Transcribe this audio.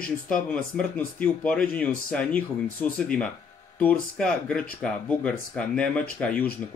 Stopama smrtnosti u poređenju sa njihovim susedima. Turska, Grčka, Bugarska, Nemačka, Južna.